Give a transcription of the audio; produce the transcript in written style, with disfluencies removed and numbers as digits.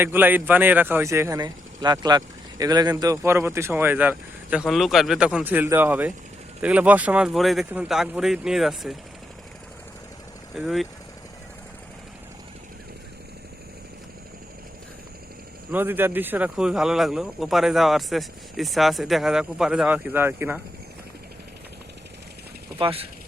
অনেকগুলা ইট বানিয়ে রাখা হয়েছে এখানে, লাখ লাখ। এগুলো কিন্তু পরবর্তী সময়ে যখন লোক আসবে তখন সেল দেওয়া হবে। তো এগুলো বর্ষা মাস ভরেই দেখতে পাচ্ছেন ট্রাক ভরে ইট নিয়ে যাচ্ছে। নদীটার দৃশ্যটা খুবই ভালো লাগলো। ওপারে যাওয়ার ইচ্ছা আছে, দেখা যাক ওপারে যাওয়ার কি যায় কিনা। ওপাশ।